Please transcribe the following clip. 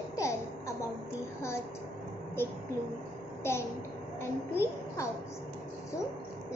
Tell about the hut, igloo, tent and tree house. So